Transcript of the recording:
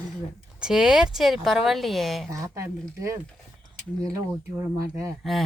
சரி சரி, பரவாயில்லையே. தாத்தா இருந்துக்கிட்டு நீ எல்லாம் ஒட்டி விட மாட்டேன்.